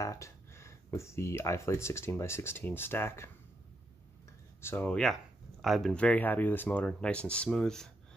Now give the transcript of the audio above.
That with the iFlight 16x16 stack. So yeah, I've been very happy with this motor, nice and smooth.